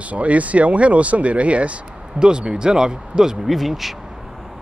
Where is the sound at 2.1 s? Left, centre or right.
Right.